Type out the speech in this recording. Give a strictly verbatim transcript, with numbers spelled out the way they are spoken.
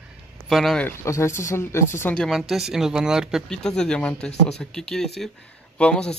Van a ver, o sea, estos son, estos son diamantes y nos van a dar pepitas de diamantes. O sea, ¿qué quiere decir? Vamos a